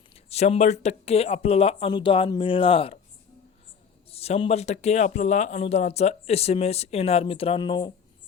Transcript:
100% आपल्याला अनुदान मिळणार. 100% आपल्याला अनुदानाचा SMS येणार मित्रांनो.